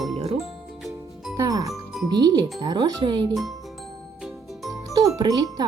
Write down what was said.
Кольору? Так, білі та рожеві. Хто прилітав?